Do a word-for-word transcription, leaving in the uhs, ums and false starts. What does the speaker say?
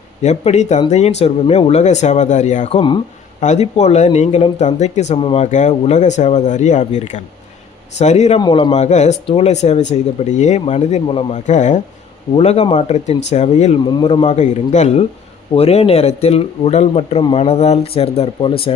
எப்படி தந்தையின் சொரூபமே உலக சேவாதாரியாகும், அதுபோல நீங்களும் தந்தைக்கு சமமாக உலக சேவாதாரி ஆவீர்கள். சரீரம் மூலமாக ஸ்தூல சேவை செய்தபடியே மனதின் மூலமாக உலக மாற்றத்தின் சேவையில் மும்முரமாக இருங்கள். ஒரே நேரத்தில் உடல் மற்றும் மனதால் சேர்ந்தாற் போல சேவை.